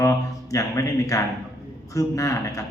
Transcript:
ก็ยังไม่ได้มีการคืบหน้านะครับ